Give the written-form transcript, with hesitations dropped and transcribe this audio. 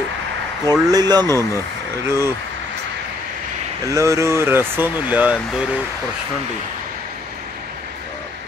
കൊള്ളില്ലെന്ന് തോന്നുന്നു. ഒരു എല്ലാം ഒരു രസമൊന്നുമില്ല, എന്തോ ഒരു പ്രശ്നമുണ്ട്.